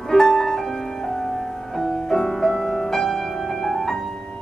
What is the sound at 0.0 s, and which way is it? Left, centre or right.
Music, centre.